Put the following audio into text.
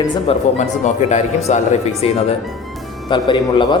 പെർഫോമൻസും നോക്കിയിട്ടായിരിക്കും salary fix ചെയ്യുന്നത്. താല്പര്യമുള്ളവർ.